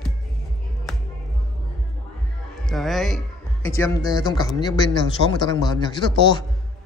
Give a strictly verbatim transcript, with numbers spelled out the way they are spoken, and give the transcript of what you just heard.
Đấy, anh chị em thông cảm như bên hàng xóm người ta đang mở nhạc rất là to.